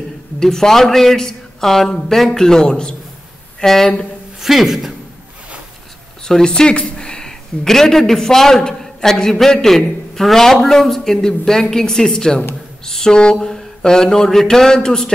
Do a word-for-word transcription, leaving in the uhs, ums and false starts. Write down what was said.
Default rates on bank loans. And fifth, sorry, sixth, greater default exhibited problems in the banking system. So uh, no return to.